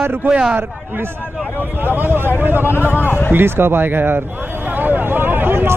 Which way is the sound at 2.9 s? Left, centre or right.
Left.